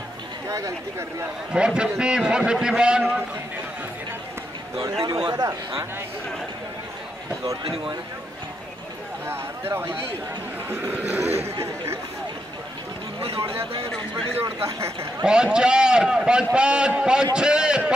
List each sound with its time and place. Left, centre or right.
0.5 s speech: right
1.5 s a man's voice: centre
4.7 s speech: right
9.3 s speech: right
14.6 s speech: right
15.2 s a man's voice: centre